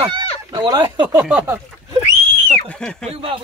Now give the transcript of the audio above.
那我来，不用怕。